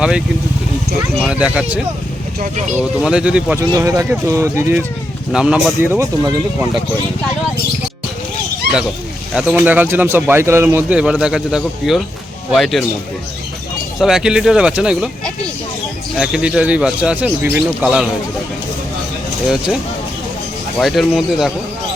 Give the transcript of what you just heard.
ভাবেই কিন্তু মানে দেখাচ্ছে। তো তোমাদের যদি পছন্দ হয়ে থাকে তো দিদির নাম নাম্বার দিয়ে দেবো, তোমরা কিন্তু কন্ট্যাক্ট করে নিও। দেখো এতক্ষণ দেখাচ্ছিলাম সব বাই কালারের মধ্যে, এবারে দেখাচ্ছে দেখো পিওর হোয়াইটের মধ্যে। সব একই লিটারের বাচ্চা না এগুলো? একই লিটারেরই বাচ্চা আছে, বিভিন্ন কালার হয়েছে। দেখো এ হচ্ছে হোয়াইটের মধ্যে দেখো।